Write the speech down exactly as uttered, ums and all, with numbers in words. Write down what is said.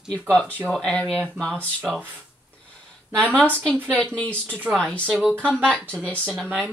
You've got your area masked off. Now masking fluid needs to dry, so we'll come back to this in a moment.